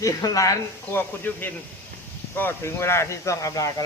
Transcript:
ที่ร้านครัวคุณยุพิน ก็ถึงเวลาที่ต้องอำลากัน